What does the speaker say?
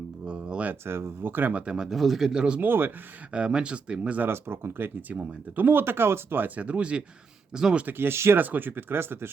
Але це окрема тема велика для розмови. Менше з тим, ми зараз про конкретні ці моменти. Тому от така от ситуація, друзі. Знову ж таки, я ще раз хочу підкреслити,